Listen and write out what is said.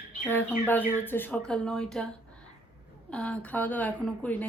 তো এখন বাজে হচ্ছে সকাল 9টা। খাওয়া দাওয়া এখনও করি নাই।